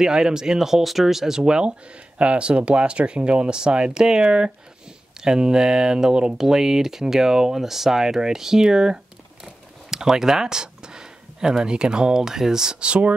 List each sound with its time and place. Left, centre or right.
0.0 s speech: centre
12.8 s speech: right